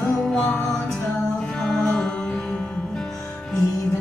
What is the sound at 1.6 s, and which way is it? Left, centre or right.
Music, centre.